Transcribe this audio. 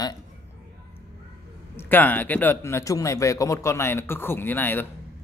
Đấy. Cả cái đợt chung này về có một con này là cực khủng như này thôi.